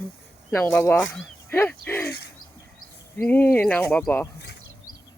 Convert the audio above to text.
น้องบอบอ นี่น้องบอบอ